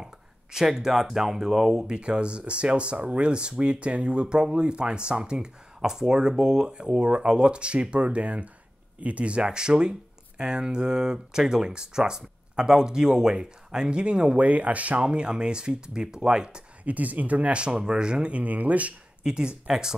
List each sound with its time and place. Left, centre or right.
0.0 s speech: centre
2.0 s speech: right
14.4 s speech: right
16.8 s speech: right
18.3 s speech: right
19.2 s speech: right